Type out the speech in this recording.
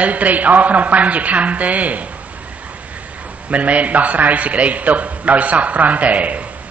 ត្រេកអរក្នុងបញ្ចខណ្ឌទេ មិនមែនដោះស្រាយសេចក្តីទុក្ខដោយសពគ្រាន់តែ។